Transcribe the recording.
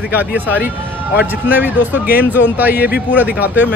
दिखा दी है सारी, और जितना भी दोस्तों गेम जोन था ये भी पूरा दिखाते हुए।